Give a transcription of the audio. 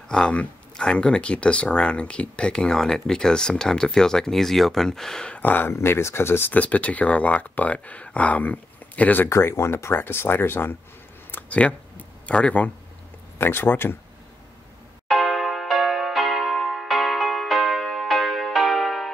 I'm going to keep this around and keep picking on it because sometimes it feels like an easy open. Maybe it's because it's this particular lock, but it is a great one to practice sliders on. So yeah, alright everyone. Thanks for watching.